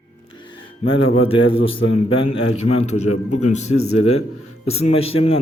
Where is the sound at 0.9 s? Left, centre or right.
Left.